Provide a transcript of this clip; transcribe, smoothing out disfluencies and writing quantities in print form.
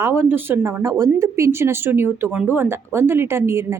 ಆ ಒಂದು ಸುಣ್ಣವನ್ನು ಒಂದು ಪಿಂಚಿನಷ್ಟು ನೀವು ತಗೊಂಡು 1 ಲೀಟರ್ ನೀರಿನಲ್ಲಿ.